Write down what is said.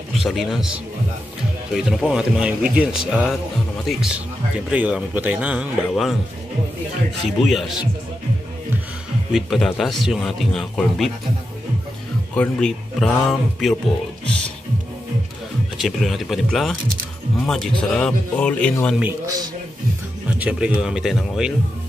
Salinas. So ito na po ang ating mga ingredients at aromatics. Siyempre, gagamit po tayo ng bawang, sibuyas, with patatas, yung ating corned beef. Corned beef from Purefoods. At siyempre yung ating panimpla, Magic Sarap, all in one mix. At siyempre gagamit tayo ng oil.